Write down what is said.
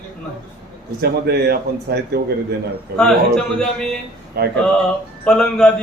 नाही. त्याच्यामध्ये आपण साहित्य वगैरे देणार का? हा, ह्याच्यामध्ये आम्ही काय काय? पलंगा.